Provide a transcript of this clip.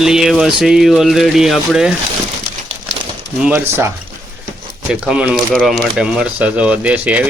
લઈ આવ્યા છે ઓલરેડી આપણે મરસા, તે ખમણ વઘારવા માટે મરસા જો દેશી આવી.